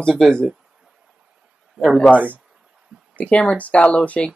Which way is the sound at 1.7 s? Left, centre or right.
Centre.